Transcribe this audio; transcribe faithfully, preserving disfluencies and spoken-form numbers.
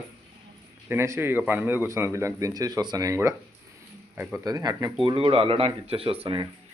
తినేసి ఇక పని మీద కూర్చున్నాను. వీళ్ళకి దించేసి వస్తాను నేను కూడా, అయిపోతుంది. అట్నే పూలు కూడా అల్లడానికి ఇచ్చేసి వస్తాను నేను.